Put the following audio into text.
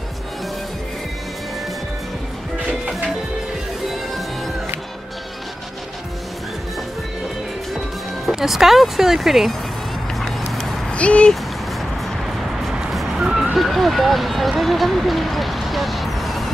The sky looks really pretty. Eee. Oh god, I haven't been.